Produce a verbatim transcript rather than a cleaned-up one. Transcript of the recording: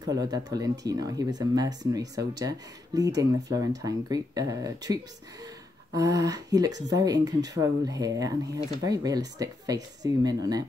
Niccolo da Tolentino. He was a mercenary soldier leading the Florentine group, uh, troops. Uh, he looks very in control here, and he has a very realistic face. Zoom in on it.